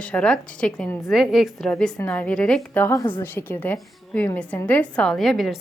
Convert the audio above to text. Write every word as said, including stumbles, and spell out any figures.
Çiçeklerinize ekstra besinler vererek daha hızlı şekilde büyümesini de sağlayabilirsiniz.